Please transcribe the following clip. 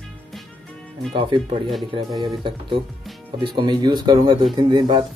And काफ़ी बढ़िया दिख रहा है भाई अभी तक तो। अब इसको मैं यूज़ करूँगा 2-3 दिन बाद।